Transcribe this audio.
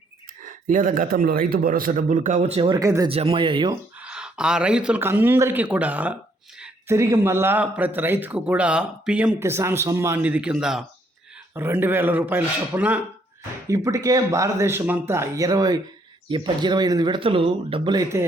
లేదా గతంలో రైతు భరోసా డబ్బులు కావచ్చు, ఎవరికైతే జమ అయ్యాయో ఆ రైతులకు అందరికీ కూడా తిరిగి మళ్ళా ప్రతి రైతుకు కూడా పిఎం కిసాన్ సమ్మాన్ నిధి కింద 2000 రూపాయల చొప్పున ఇప్పటికే భారతదేశం అంతా 28 విడతలు డబ్బులైతే.